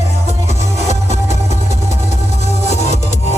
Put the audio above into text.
(no speech)